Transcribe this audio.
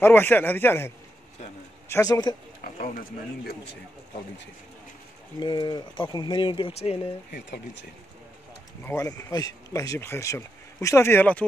أروح ثاني، هذه ثاني هذه. شحال سومتها؟ عطاونا 80 بيعوا 90، طالبين 90. عطاكم 80 وبيعوا 90. اي طالبين 90. الله اعلم. اي الله يجيب الخير ان شاء الله. واش راه فيها؟ la.